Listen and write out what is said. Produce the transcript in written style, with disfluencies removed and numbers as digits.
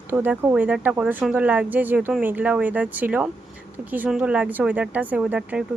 তো দেখো ওয়েদারটা কত সুন্দর লাগছে, যেহেতু মেঘলা ওয়েদার ছিল, তো কি সুন্দর লাগছে ওয়েদারটা। সেই ওয়েদারটা একটু।